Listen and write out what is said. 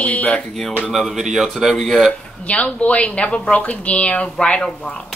We back again with another video. Today we got YoungBoy Never Broke Again, Right or Wrong.